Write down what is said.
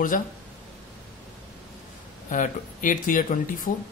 जा 8 3 24।